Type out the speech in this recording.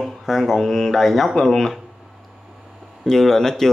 Khoan còn đầy nhóc lên luôn nè, như là nó chưa.